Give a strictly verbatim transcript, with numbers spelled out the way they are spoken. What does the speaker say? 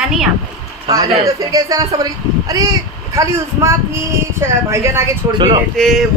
नहीं आ पाई। हाँ, नहीं तो फिर कैसा ना सब बोलेंगे, अरे खाली उज़्मा थी, भाईजान आगे छोड़ के गए थे।